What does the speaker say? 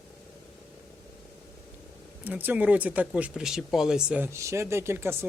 У цьому році також прищіпалися ще декілька.